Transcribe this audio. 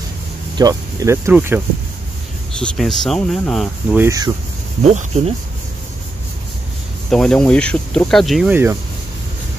Aqui, ó, ele é truque, ó. Suspensão, né, no eixo morto, né? Então ele é um eixo trocadinho aí, ó.